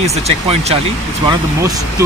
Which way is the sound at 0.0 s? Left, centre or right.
Centre.